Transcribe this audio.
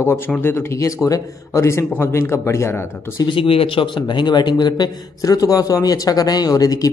को आप छोड़ दे तो ठीक है स्कोर है, और रिसेंट पहुंच भी इनका बढ़िया रहा था। तो सीबीसी के भी एक अच्छे ऑप्शन रहेंगे बैटिंग विकेट पे। श्रीवत्स गोस्वामी अच्छा कर रहे हैं और यदि।